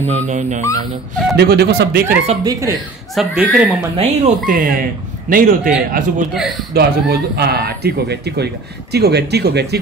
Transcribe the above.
No no no no no, देखो देखो, सब देख रहे, सब देख रहे, सब देख रहे। मम्मा नहीं रोते हैं, नहीं रोते हैं। आंसू बोल दो, दो आंसू बोल दो। हाँ ठीक हो गया, ठीक हो गया, ठीक हो गया, ठीक हो गया, ठीक।